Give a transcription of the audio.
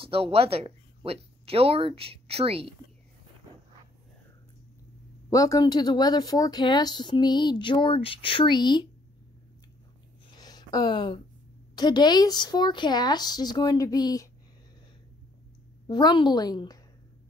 The weather with George Tree. Welcome to the weather forecast with me, George Tree. Today's forecast is going to be rumbling.